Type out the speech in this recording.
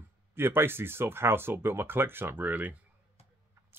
Yeah, basically sort of how I sort of built my collection up, really.